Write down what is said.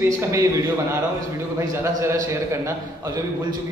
Page का मैं ये वीडियो बना रहा हूँ। इस वीडियो को भाई ज़्यादा से ज़्यादा शेयर करना और जो भी भूल चुकी।